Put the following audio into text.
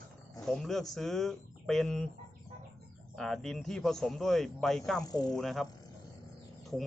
ผมเลือกซื้อเป็น ดินที่ผสมด้วยใบก้ามปูนะครับ ถุง